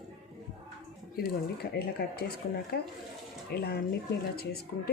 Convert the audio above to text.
ఇదిగోండి, ఇలా కట్ చేసుకున్నాక ఇలా అన్నిటిని ఇలా చేసుకుంటే.